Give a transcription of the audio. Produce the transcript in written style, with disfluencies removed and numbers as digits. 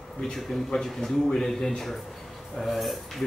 What you can do with a denture.